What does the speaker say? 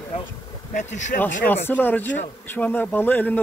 Metin şu Asıl arıcı şu anda balığı elinde.